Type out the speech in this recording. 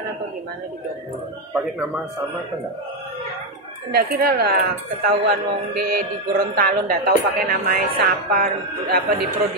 Atau di mana di Jogja. Pakai nama sama atau enggak? Enggak kira lah ketahuan wong di Gorontalo, enggak tahu pakai nama siapa, apa di Pro.